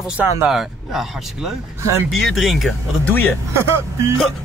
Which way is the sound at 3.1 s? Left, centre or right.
Left.